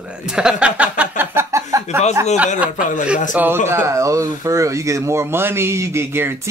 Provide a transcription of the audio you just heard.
If I was a little better, I'd probably like basketball. Oh, God. Oh, for real. You get more money. You get guaranteed.